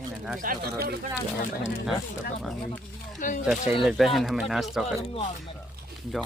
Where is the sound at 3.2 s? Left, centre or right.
Left.